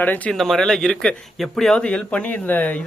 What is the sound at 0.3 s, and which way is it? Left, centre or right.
Speech, centre.